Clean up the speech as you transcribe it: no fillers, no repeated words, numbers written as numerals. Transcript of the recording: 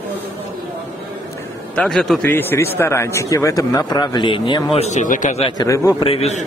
Также тут есть ресторанчики в этом направлении. Можете заказать рыбу, привезут.